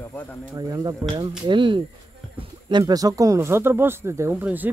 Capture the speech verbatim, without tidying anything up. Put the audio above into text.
Ahí anda apoyando. Él empezó con nosotros, vos, desde un principio.